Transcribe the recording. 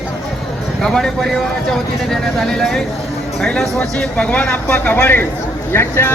कबाडे परिवाराच्या वतीने देण्यात आलेला आहे. कैलासवासी भगवान आप्पा कबाडे यांच्या.